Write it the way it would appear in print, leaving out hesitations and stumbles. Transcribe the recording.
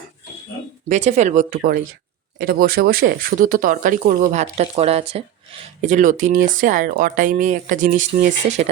বেছে ফেলবো একটু পরেই। এটা বসে বসে শুধু তো তরকারি করবো, ভাত টাত করা আছে। এই যে লতি নিয়ে এসছে, আর অ টাইমে একটা জিনিস নিয়ে এসছে, সেটা।